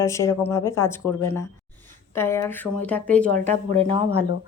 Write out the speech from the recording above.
সেরকমভাবে কাজ করবে না। তাই আর সময় থাকতেই জলটা ভরে নেওয়া ভালো।